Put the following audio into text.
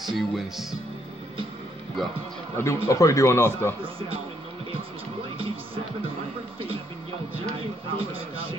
See who wins. Go. I'll probably do one after.